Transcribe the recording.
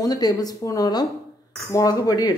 3 table സ്പൂണോളം മുളക് പൊടി.